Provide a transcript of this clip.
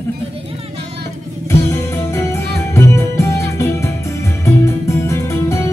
Jodohnya mana?